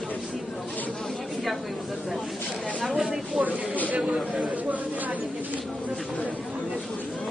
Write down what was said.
Всім дякуємо за це. Народний хор, хор ветеранів, який був.